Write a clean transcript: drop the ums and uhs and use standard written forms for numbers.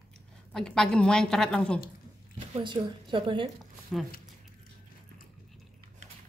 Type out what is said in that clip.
Pagi-pagi muncrat langsung. Where's your siapa here?